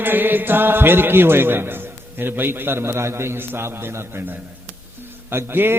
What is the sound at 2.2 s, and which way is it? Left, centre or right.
A man's voice, right.